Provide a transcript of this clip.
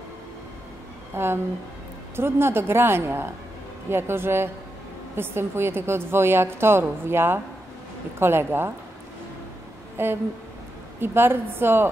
Trudna do grania, jako że występuje tylko dwoje aktorów, ja i kolega. I bardzo